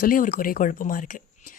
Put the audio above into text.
சொல்லி அவருக்கு ஒரே குழப்பமாக இருக்குது.